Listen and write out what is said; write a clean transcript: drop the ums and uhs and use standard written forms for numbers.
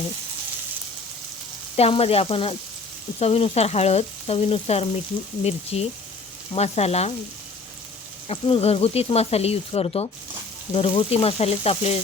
त्यामध्ये आपण चवीनुसार हळद, चवीनुसार मीठ, मिरची, मसाला. आपण घरगुतीच मसाले यूज करतो. घरगुती मसालेच आपले.